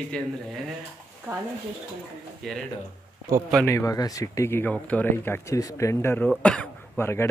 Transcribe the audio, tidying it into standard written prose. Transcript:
ಐತೆ ಅಂದರೆ ಕಾಲೇಜ್ ಎಷ್ಟು ಗಂಟೆಗೆ? 2. ಪಪ್ಪನ ಇವಾಗ ಸಿಟಿಗೆ ಈಗ ಹೋಗ್ತವ್ರೆ. ಈಗ ಆ್ಯಕ್ಚುಲಿ ಸ್ಪ್ಲೆಂಡರು ಹೊರಗಡೆ.